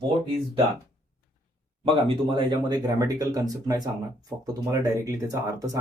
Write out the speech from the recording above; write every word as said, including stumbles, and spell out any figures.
What is done? बघा, मी तुम्हाला याच्यामध्ये ग्रॅमॅटिकल कन्सेप्ट नाही सांगणार, फक्त तुम्हाला डायरेक्टली त्याचा अर्थ सांग.